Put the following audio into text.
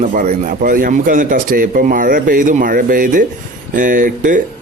പറയുന്നത്. അപ്പോൾ നമുക്കന്ന് ടെസ്റ്റ് ചെയ്യാം. ഇപ്പം മഴ പെയ്ത് ഇട്ട്.